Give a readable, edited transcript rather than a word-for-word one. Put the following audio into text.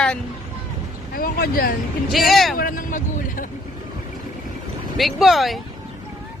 Ewan ko dyan. GM. Wala ng magulang. Big boy.